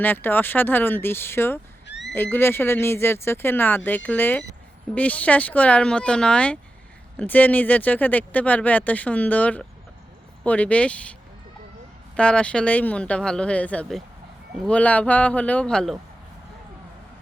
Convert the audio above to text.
একটা অসাধারণ দৃশ্য। এগুলি আসলে নিজের চোখে না দেখলে বিশ্বাস করার মতো নয়। যে নিজের চোখে দেখতে পারবে এত সুন্দর পরিবেশ, তার আসলেই মনটা ভালো হয়ে যাবে। ঘোলা আবহাওয়া হলেও ভালো।